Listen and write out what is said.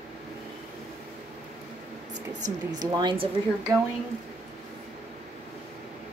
Let's get some of these lines over here going.